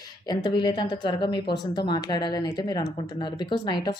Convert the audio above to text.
ఎంత వీలైతే అంత త్వరగా మీ పర్సన్తో మాట్లాడాలని అయితే మీరు అనుకుంటున్నారు. Because knight of